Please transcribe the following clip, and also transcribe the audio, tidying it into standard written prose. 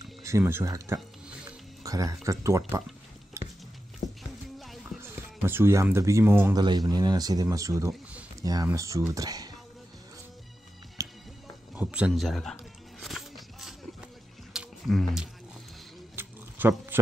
ꯁꯤꯃꯁꯨ ꯍꯦꯛꯇ ꯈꯔ ꯍꯦꯛꯇ ꯇꯣꯠꯄ꯫ ꯃꯆꯨ ꯌꯥꯝꯗꯕꯤꯒꯤ ꯃꯑꯣꯡꯗ ꯂꯩꯕꯅꯤꯅ ꯉꯁꯤꯗꯤ ꯃꯆꯨꯗꯣ ꯌꯥꯝꯅ ꯆꯨꯗ꯭ꯔꯦ꯫ ꯍꯨꯞꯆꯟꯖꯔꯒ꯫ ꯆꯞ꯫